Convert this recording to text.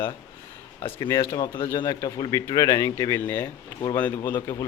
আজকে নিয়ে আসলাম আপনাদের জন্য একটা ফুল Victoria dining table নিয়ে। কোরবানি উপলক্ষে ফুল।